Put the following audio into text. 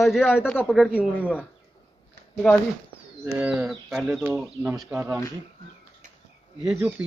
ये आज तक अपग्रेड क्यों नहीं हुआ? विकास जी। पहले तो नमस्कार राम जी। ये जो